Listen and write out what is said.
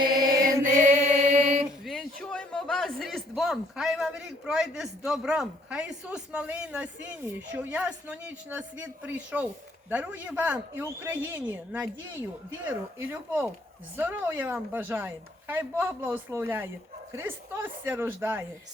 Вінчуємо вас з Різдвом, хай вам рік пройде з добром, хай Ісус малий на сіні, що в ясну ніч на світ прийшов, дарує вам і Україні надію, віру і любов. Здоров'я вам бажаємо, хай Бог благословляє, Христос ся рождає.